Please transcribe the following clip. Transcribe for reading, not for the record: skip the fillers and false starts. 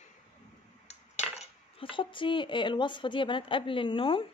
هتحطي الوصفة دي يا بنات قبل النوم.